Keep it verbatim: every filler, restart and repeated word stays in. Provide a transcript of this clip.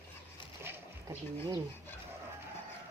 Kabilyon.